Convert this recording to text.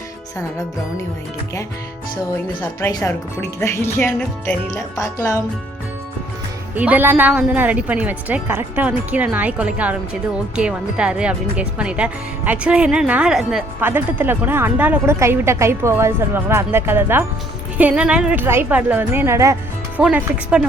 So அதனால் brownie வாங்கியிருக்கேன். So இந்த சர்ப்ரைஸ் அவருக்கு பிடிக்குதா இல்லையான்னு தெரியல, பார்க்கலாம். இதெல்லாம் தான் வந்து நான் ரெடி பண்ணி வச்சுட்டேன். கரெக்டாக வந்து கீழே நாய் குலைக்க ஆரம்பிச்சது. ஓகே வந்துட்டாரு அப்படின்னு கெஸ் பண்ணிட்டேன். ஆக்சுவலாக என்னென்னா, அந்த பதட்டத்தில் கூட அண்டால கூட கைவிட்டால் கை போகாது சொல்லுவாங்களா, அந்த கதை தான். என்னென்னா, என்னோடய ட்ரைபேடில் வந்து என்னோடய ஃபோனை ஃபிக்ஸ் பண்ண.